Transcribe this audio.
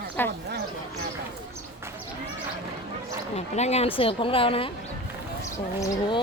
ไป พนักงานเสิร์ฟของเรานะ โอ้โห